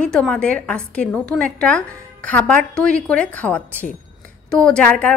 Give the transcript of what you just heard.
তোমাদের আজকে নতুন একটা খাবার তৈরি করে খাওয়াচ্ছি। তো যার কারণে।